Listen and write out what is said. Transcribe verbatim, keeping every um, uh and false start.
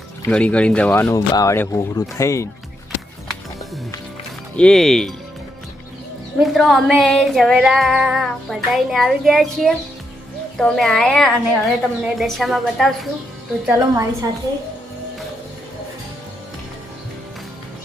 ગળી ગળી જવાનું બાવળે હુહરું થઈ એ. મિત્રો, અમે ઝવેરા બતાવીને આવી ગયા છીએ. તો અમે આયા અને હવે તમને દશામાં બતાવશું. તો ચલો મારી સાથે.